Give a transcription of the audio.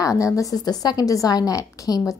And then this is the second design that came with